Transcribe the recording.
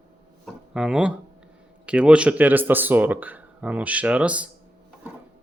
Ану. Кіло 440. Ану ще раз.